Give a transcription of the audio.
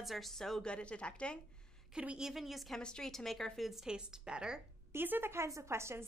Are so good at detecting? Could we even use chemistry to make our foods taste better? These are the kinds of questions.